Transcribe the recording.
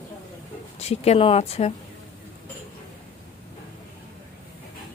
চিকেনও আছে।